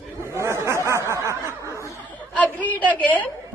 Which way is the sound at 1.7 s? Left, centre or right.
Left.